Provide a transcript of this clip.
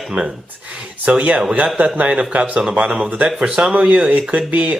So yeah, we got that Nine of Cups on the bottom of the deck. For some of you, it could be